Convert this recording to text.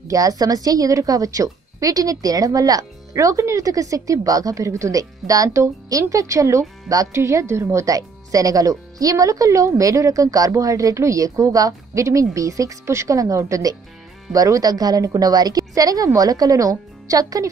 Gas సమస్య ఎదురు కావచ్చు. వీటిని తినడం వల్ల రోగనిరోధక శక్తి బాగా పెరుగుతుంది. దాంతో ఇన్ఫెక్షన్లు, బ్యాక్టీరియా దూరమవుతాయి. శనగలు. ఈ మొలకల్లో మేలు రకం కార్బోహైడ్రేట్లు ఎక్కువగా, విటమిన్ B6 పుష్కలంగా ఉంటుంది. బరువు తగ్గాలనుకున్న వారికి శనగ మొలకలను చక్కని